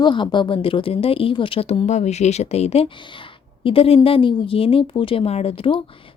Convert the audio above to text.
ಹಬ್ಬ ಬಂದಿರೋದ್ರಿಂದ ಈ ವರ್ಷ ತುಂಬ ವಿಶೇಷತೆ ಇದೆ. ಇದರಿಂದ ನೀವು ಏನೇ ಪೂಜೆ ಮಾಡಿದ್ರೂ.